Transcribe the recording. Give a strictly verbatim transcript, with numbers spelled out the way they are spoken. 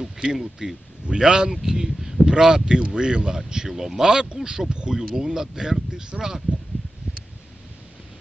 Кинути гулянки, брати вила чи ломаку, щоб хуйлу надерти сраку.